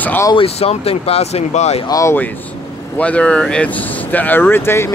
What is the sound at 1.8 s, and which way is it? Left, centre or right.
Speech, left.